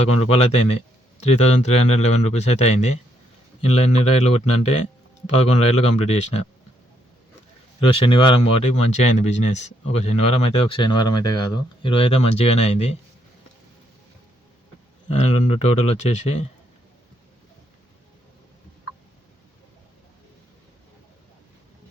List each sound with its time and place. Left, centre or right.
0.0 s speech: left
7.8 s speech: left
15.1 s speech: left